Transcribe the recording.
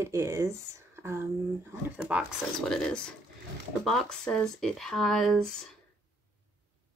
It is, I wonder if the box says what it is. The box says it has